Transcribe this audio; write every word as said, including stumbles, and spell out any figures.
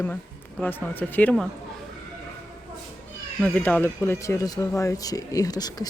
Класна оця фірма. Ми віддали були ті розвиваючі іграшки.